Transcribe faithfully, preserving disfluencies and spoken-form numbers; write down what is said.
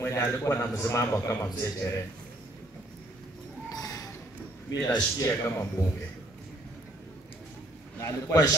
Mwenye alikuwa na msimamo kama Mzee Cherere, mimi nashikia kama mbunge, na alikuwa.